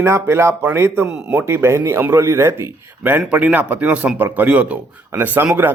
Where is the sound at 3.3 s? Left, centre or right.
Centre.